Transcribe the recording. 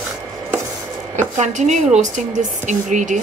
I'll continue roasting this ingredient.